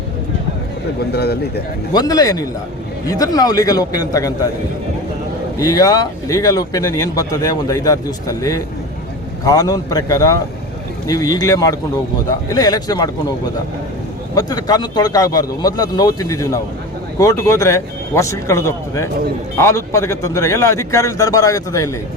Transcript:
ಗೊಂದಲದಲ್ಲಿ ಇದೆ. ಗೊಂದಲ ಏನಿಲ್ಲ. ಇದ್ರ ನಾವು ಲೀಗಲ್ ಒಪಿನಿಯನ್ ತಗೊಂತ ಇದೀವಿ. ಈಗ ಲೀಗಲ್ ಒಪಿನಿಯನ್ ಏನು ಬರ್ತದೆ ಒಂದು 5-6 ದಿವಸದಲ್ಲಿ, ಕಾನೂನು ಪ್ರಕಾರ ನೀವು ಈಗಲೇ ಮಾಡ್ಕೊಂಡು ಹೋಗ್ಬೋದಾ, ಇಲ್ಲ ಎಲೆಕ್ಷನ್ ಮಾಡ್ಕೊಂಡು ಹೋಗ್ಬೋದಾ? ಮತ್ತು ಇದು ಕಾನೂನು ತೊಡಕಾಗಬಾರ್ದು. ಮೊದಲು ಅದು ನೋವು ತಿಂದಿದ್ದೀವಿ ನಾವು. ಕೋರ್ಟ್ಗೆ ಹೋದ್ರೆ ವರ್ಷಕ್ಕೆ ಕಳೆದೋಗ್ತದೆ, ಹಾಲು ಉತ್ಪಾದಕ ತೊಂದರೆ, ಎಲ್ಲ ಅಧಿಕಾರಿಗಳ ದರ್ಬಾರ್ ಆಗುತ್ತದೆ ಇಲ್ಲಿ.